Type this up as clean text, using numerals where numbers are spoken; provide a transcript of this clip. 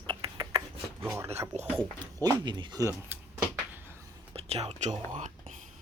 สุดยอดเลยครับ โอ้โหนี่เครื่อง พระเจ้าจอร์จ